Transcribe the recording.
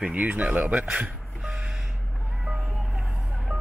Been using it a little bit.